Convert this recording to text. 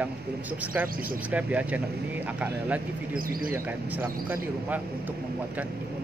Yang belum subscribe, di subscribe ya channel ini. Akan ada lagi video-video yang kalian bisa lakukan di rumah untuk menguatkan imun.